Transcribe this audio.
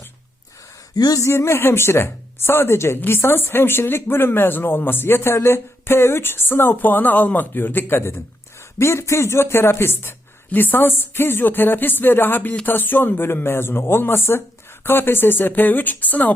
120 hemşire. Sadece lisans hemşirelik bölüm mezunu olması yeterli. P3 sınav puanı almak diyor. Dikkat edin. Bir fizyoterapist. Lisans fizyoterapist ve rehabilitasyon bölüm mezunu olması. KPSS P3 sınav